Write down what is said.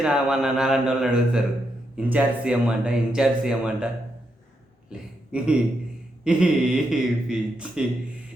మన నాలాంటి వాళ్ళని అడుగుతారు, ఇన్ఛార్జ్ సీఎం అంట, ఇన్ఛార్జ్ సీఎం అంట. పిచ్చి.